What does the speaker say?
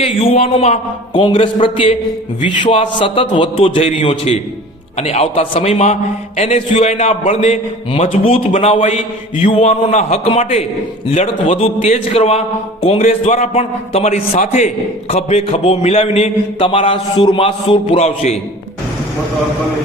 યુવાનોમાં કોંગ્રેસ પ્રત્યે વિશ્વાસ સતત વધતો જઈ રહ્યો છે અને આવતા સમયમાં એનએસયુઆઈના બળને મજબૂત બનાવવા, યુવાનોના હક માટે લડત વધુ તેજ કરવા કોંગ્રેસ દ્વારા પણ તમારી સાથે ખભે ખભો મિલાવીને તમારા સૂરમાં સૂર પુરાવશે. મોટો.